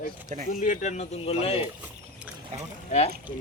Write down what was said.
কোন দিকেরটা নতুন করলে? হ্যাঁ।